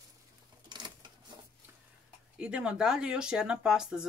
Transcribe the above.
Idemo dalje, još jedna pasta za